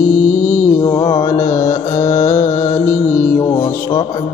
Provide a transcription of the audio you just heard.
وعلى آله وصحبه.